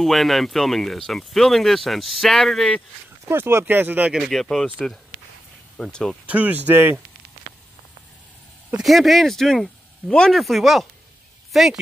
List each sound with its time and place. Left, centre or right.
0.0 s speech: centre
3.3 s speech: right
4.1 s speech: centre
5.8 s speech: centre
6.2 s speech: right
8.8 s speech: centre